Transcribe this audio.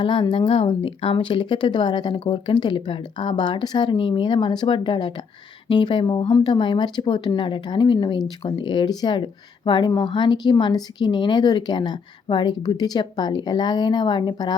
అందంగా ఉంది. ఆమె చెలికత్తె ద్వారా తన కోర్కెను తెలిపాడు. ఆ బాటసారి నీ మీద మనసుపడ్డాడట. నీపై మోహంతో మైమరిచిపోతున్నాడట అని విన్నవించుకుంది. ఏడిశాడు. వాడి మొహానికి మనసుకి నేనే దొరికానా? వాడికి బుద్ధి చెప్పాలి. ఎలాగైనా వాడిని.